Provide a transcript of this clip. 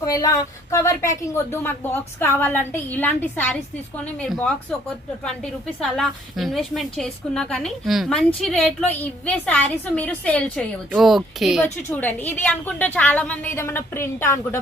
ఒకవేళ cover packing వద్దు, మాకు బాక్స్ కావాలంటే ఇలాంటి శారీస్ తీసుకొని మీరు బాక్స్ ఒక 20 రూపీస్ అలా ఇన్వెస్ట్మెంట్ చేసుకున్నా కానీ మంచి రేట్ లో ఇవే శారీస్ మీరు సేల్ చేయవచ్చు. ఇవి వచ్చి చూడండి, ఇది అనుకుంటే చాలా మంది ఇదేమన్నా ప్రింట్ అనుకుంటా.